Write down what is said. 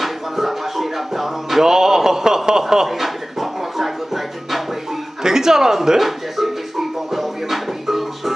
야, 되게 잘하는데?